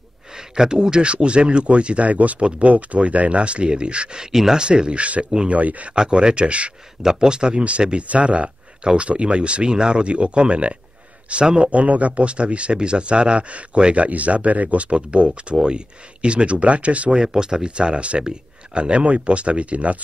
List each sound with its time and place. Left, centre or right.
0.4 s speech: right
1.1 s speech: right
2.0 s speech: right
4.2 s speech: centre
4.6 s speech: right
5.5 s speech: right
5.9 s speech: right
7.0 s speech: centre
8.1 s speech: right
11.6 s speech: right
17.3 s speech: right
17.6 s speech: right